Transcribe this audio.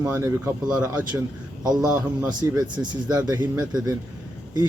Manevi kapıları açın. Allah'ım nasip etsin, sizler de himmet edin.